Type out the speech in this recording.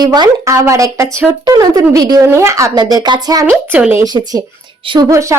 আবার একটা ছোট্ট নতুন ভিডিও নিয়ে আপনাদের কাছে আমি চলে এসেছি। শুভ।